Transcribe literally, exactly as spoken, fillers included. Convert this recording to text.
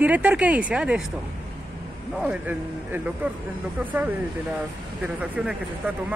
Director, ¿qué dice ah, de esto? No, el, el, el doctor, el doctor sabe de las, de las acciones que se está tomando.